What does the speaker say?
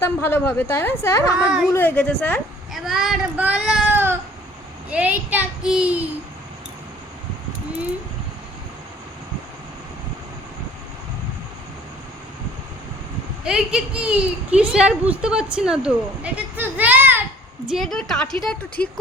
ভালোভাবে, তাই না স্যার? আমার ভুল হয়ে গেছে স্যার। এবার বলো এইটা কি? হুম? এইটা কি? কি স্যার, বুঝতে পারছি না তো। এটা তো জেড। জেডের কাঠিটা একটু ঠিক।